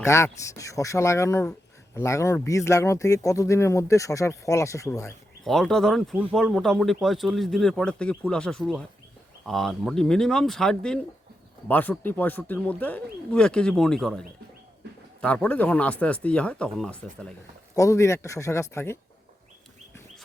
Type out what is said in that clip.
গাছ শশা লাগানোর বীজ লাগানোর থেকে কতদিনের মধ্যে শশার ফল আসা শুরু হয়? ফলটা ধরেন ফুল ফল মোটামুটি 45 দিনের পরের থেকে ফুল আসা শুরু হয়, আর মোটামুটি মিনিমাম 60 দিন, 62-65-র মধ্যে 2-1 কেজি বর্ণি করা যায়। তারপরে যখন আস্তে আস্তে ইয়ে হয় তখন আস্তে আস্তে লাগে যায়। কতদিন একটা শশা গাছ থাকে?